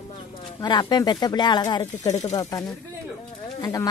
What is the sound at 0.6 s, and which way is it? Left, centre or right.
Speech, left.